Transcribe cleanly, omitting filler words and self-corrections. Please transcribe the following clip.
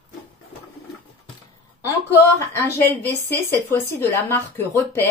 Encore un gel WC, cette fois-ci de la marque Repère.